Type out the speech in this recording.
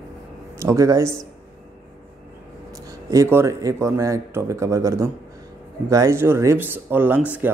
Okay guys, एक और मैं एक टॉपिक कवर कर दूं गाइस, जो रिब्स और लंग्स क्या।